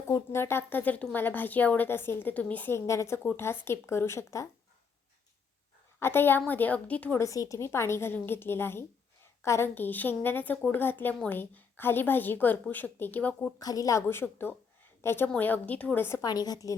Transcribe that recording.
कूट न टाकता जर तुम्हाला भाजी आवडत असेल तर तुम्ही शेंगदाण्याचा कूट हा स्किप करू शकता. आता यामध्ये अगदी थोडंसं इथे मी पाणी घालून घेतलेलं आहे, कारण की शेंगदाण्याचं कूट घातल्यामुळे खाली भाजी करपू शकते किंवा कूट खाली लागू शकतो, त्याच्यामुळे अगदी थोडंसं पाणी घातलेलं.